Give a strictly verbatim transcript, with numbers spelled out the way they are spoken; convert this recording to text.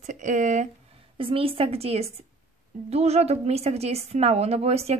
yy, z miejsca, gdzie jest dużo, do miejsca, gdzie jest mało, no bo jest jak